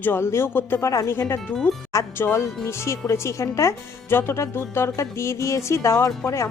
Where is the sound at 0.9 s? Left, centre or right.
Left.